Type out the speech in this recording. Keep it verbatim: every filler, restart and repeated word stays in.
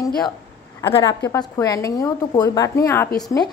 अगर आपके पास खोया नहीं हो तो कोई बात नहीं, आप इसमें।